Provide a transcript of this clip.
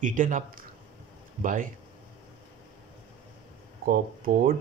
Eaten up by copepod.